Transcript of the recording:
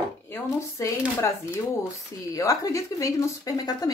Eu não sei no Brasil se... Eu acredito que vende no supermercado também.